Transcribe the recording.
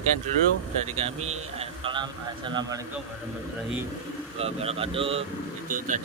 Sekian dulu dari kami. Assalamualaikum warahmatullahi wabarakatuh. Itu tadi.